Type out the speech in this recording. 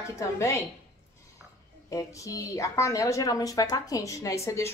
Aqui também é que a panela geralmente vai estar quente, né? Aí você deixa